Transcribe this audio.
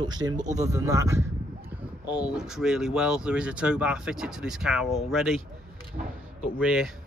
Touched in, but other than that, all looks really well. There is a tow bar fitted to this car already. Got rear